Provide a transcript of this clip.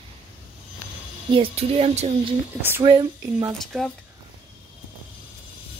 Yes, today I'm challenging Extreme in Multicraft.